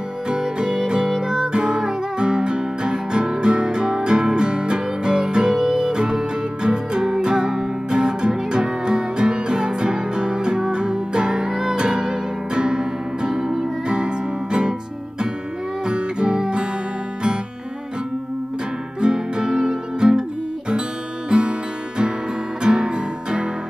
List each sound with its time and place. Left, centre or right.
0.3 s music: right
13.8 s music: right
18.9 s music: right
21.3 s music: right